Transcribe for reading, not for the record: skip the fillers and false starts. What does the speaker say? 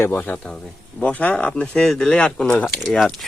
বসাতে হবে। বসা আপনি সেচ দিলে আর কোনো ইয়ার।